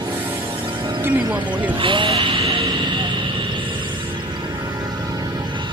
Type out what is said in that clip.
Give me one more hit, boy.